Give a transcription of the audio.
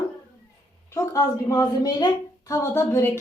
Çok az bir malzemeyle tavada börek.